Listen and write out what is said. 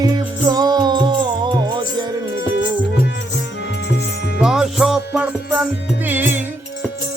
ব্রজের নিগু রস প্রান্তি।